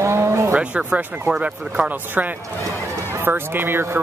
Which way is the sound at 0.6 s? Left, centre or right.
Centre.